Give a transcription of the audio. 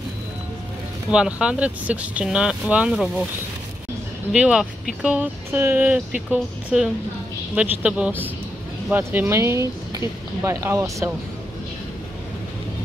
161 rubles. We love pickled vegetables, but we make it by ourselves.